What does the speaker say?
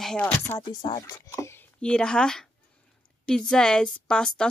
है। और साथ ही साथ ये रहा pizza as pasta.